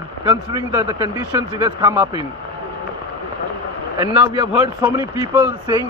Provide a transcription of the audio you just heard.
considering the conditions it has come up in. And now we have heard so many people saying.